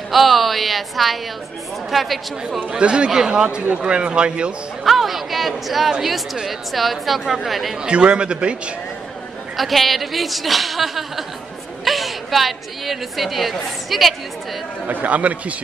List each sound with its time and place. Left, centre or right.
0.1 s a woman's voice: centre
2.8 s a man's voice: right
3.7 s a man's voice: right
4.8 s a woman's voice: centre
7.8 s a man's voice: right
9.6 s a woman's voice: centre
14.9 s speech: right